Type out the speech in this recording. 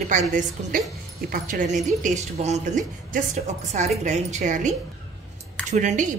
ఉల్లిపాయలు వేసుకుంటే ఈ పచ్చడి అనేది టేస్ట్ బాగుంటుంది. జస్ట్ ఒకసారి గ్రైండ్ చేయాలి. చూడండి.